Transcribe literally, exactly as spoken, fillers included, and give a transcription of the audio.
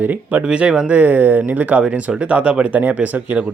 But Vijay வந்து நில்லு காவேரின்னு சொல்லிட்டு தாத்தா பாட்டி தனியாக பேச கீழே.